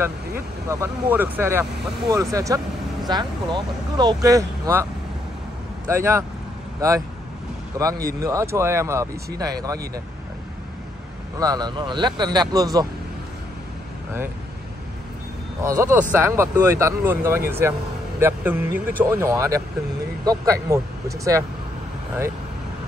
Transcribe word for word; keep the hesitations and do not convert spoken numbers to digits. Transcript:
Thì ít nhưng mà vẫn mua được xe đẹp, vẫn mua được xe chất, dáng của nó vẫn cứ là ok, đúng không ạ? Đây nhá. Đây, các bác nhìn nữa cho em ở vị trí này, các bác nhìn này. Đấy. Nó là, là nó là lét lét lét luôn rồi. Đấy. Nó rất là sáng và tươi tắn luôn, các bác nhìn xem. Đẹp từng những cái chỗ nhỏ, đẹp từng cái góc cạnh một của chiếc xe. Đấy.